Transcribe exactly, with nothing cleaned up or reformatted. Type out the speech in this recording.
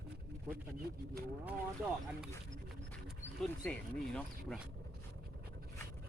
กดบันทึกวิดีโออ๋อดอกอัน ต้นแสงนี่เนาะคุณน่ะ